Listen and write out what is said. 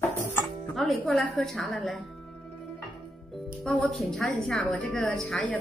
老李过来喝茶了，来，帮我品尝一下我这个茶叶。